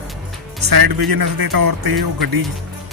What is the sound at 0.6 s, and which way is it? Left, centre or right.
Speech, right.